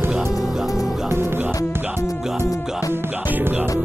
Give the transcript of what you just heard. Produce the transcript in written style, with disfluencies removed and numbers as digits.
Ga, ga, ga, ga, ga, ga, ga, ga, ga.